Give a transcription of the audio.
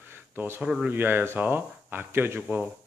또 서로를 위하여서 아껴주고.